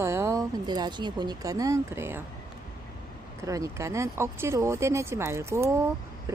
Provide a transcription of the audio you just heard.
근데 나중에 보니까는 그래요. 그러니까는 억지로 떼내지 말고.